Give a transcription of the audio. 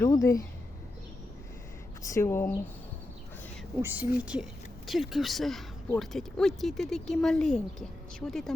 Люди в цілому у світі тільки все портять. Ой, діти такі маленькі. Що ти там?